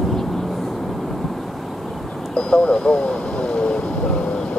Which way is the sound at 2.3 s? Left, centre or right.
Centre.